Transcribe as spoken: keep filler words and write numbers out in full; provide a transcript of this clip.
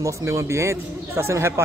Nosso meio ambiente está sendo reparado.